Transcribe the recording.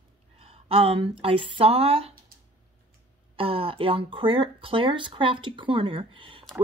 I saw on Claire's Crafty Corner.